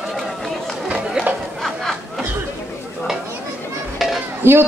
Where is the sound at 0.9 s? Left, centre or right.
Centre.